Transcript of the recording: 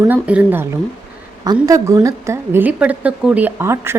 குணம் இருந்தாலும் அந்த குணத்தை வெளிப்படுத்தக்கூடிய ஆற்றல்.